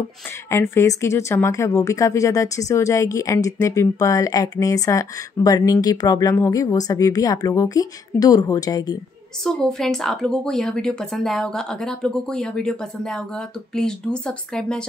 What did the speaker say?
And face की जो चमक है वो भी काफ़ी ज़्यादा अच्छे से हो जाएगी। एंड जितने pimple, acne, burning की प्रॉब्लम होगी वो सभी भी आप लोगों की दूर हो जाएगी। सो हो फ्रेंड्स, आप लोगों को यह वीडियो पसंद आया होगा। अगर आप लोगों को यह वीडियो पसंद आया होगा तो please do subscribe my.